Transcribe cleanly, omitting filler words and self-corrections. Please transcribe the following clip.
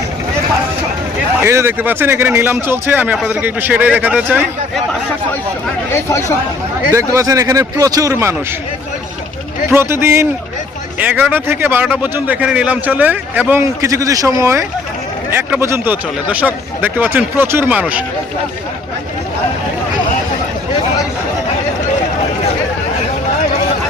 এই যে দেখতে পাচ্ছেন এখানে নিলাম চলছে, আমি আপনাদেরকে একটু সেটাই দেখাতে চাই। দেখতে পাচ্ছেন এখানে প্রচুর মানুষ। প্রতিদিন 11টা থেকে 12টা পর্যন্ত এখানে নিলাম চলে এবং কিছু কিছু সময় 1টা পর্যন্ত চলে। দর্শক দেখতে পাচ্ছেন প্রচুর মানুষ।